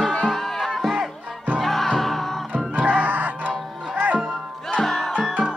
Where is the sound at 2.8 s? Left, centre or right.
Right.